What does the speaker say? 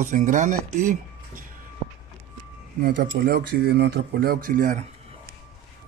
Engranes y nuestra polea auxiliar.